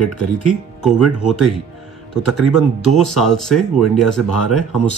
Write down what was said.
करी थी कोविड होते ही, तो तकरीबन 2 साल से वो इंडिया से बाहर है। हम।